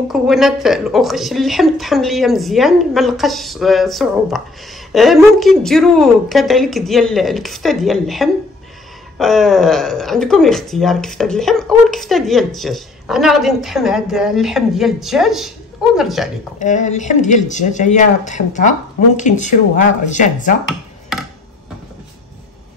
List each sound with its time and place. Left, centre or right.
0.1 s speech: centre
16.5 s speech: left